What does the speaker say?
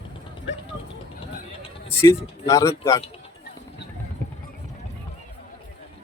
This is Narad Ghat.